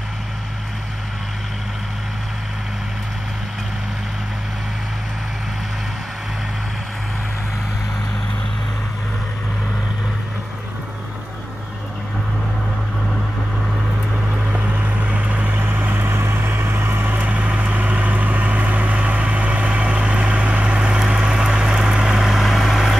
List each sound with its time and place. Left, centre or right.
14.5 s vehicle: right
17.2 s vehicle: right; by 22.9 s centre